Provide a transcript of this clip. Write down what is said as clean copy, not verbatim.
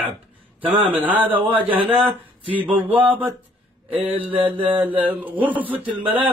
تماما. هذا واجهناه في بوابة غرفة الملابس.